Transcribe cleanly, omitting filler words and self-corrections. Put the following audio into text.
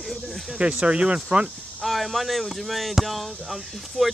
Okay, sir, you in front. All right, my name is Jermaine Jones. I'm 14.